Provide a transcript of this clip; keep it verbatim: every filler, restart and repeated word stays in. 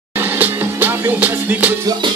Robin Wesley Production.